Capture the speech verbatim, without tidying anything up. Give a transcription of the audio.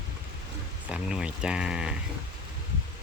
สามหน่วยจ้า